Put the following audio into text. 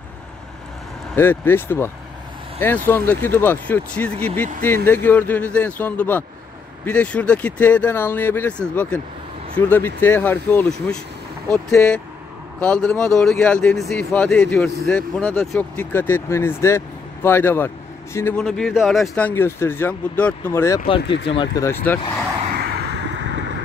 Evet, 5 duba. En sondaki duba. Şu çizgi bittiğinde gördüğünüz en son duba. Bir de şuradaki T'den anlayabilirsiniz. Bakın şurada bir T harfi oluşmuş. O T kaldırıma doğru geldiğinizi ifade ediyor size. Buna da çok dikkat etmenizde fayda var. Şimdi bunu bir de araçtan göstereceğim. Bu 4 numaraya park edeceğim arkadaşlar.